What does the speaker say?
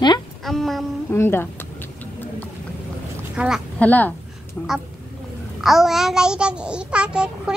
ହେଁ? ଏନ୍ତା। ହେଲା। ହେଲା। ଆଉ ଏନ୍ତା ଇଟାକେ।